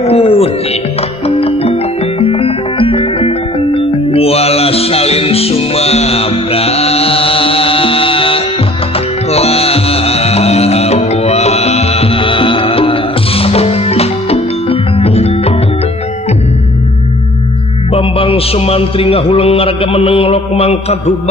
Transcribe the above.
Putih wala salin sumabda lawa. Bambang Sumantri ngahuleng ngarga menenglok mangkadu.